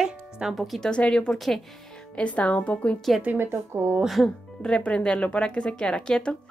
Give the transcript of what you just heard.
Está un poquito serio porque estaba un poco inquieto y me tocó reprenderlo para que se quedara quieto.